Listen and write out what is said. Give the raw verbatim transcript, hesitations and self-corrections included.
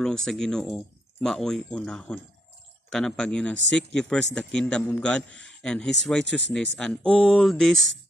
Sa Ginoo maoy unahon. Kanang pag-ingon, "Seek ye first the kingdom of God and His righteousness, and all these